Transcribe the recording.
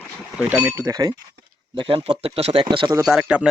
তো এটা আমি একটু দেখাই। দেখেন প্রত্যেকটার সাথে একটার সাথে যাতে আরেকটা আপনার।